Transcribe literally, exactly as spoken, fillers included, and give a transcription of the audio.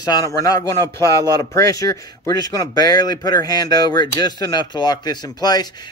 On it. We're not gonna apply a lot of pressure. We're just gonna barely put our hand over it, just enough to lock this in place.